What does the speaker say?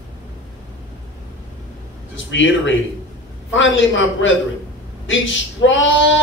Just reiterating. Finally, my brethren, be strong.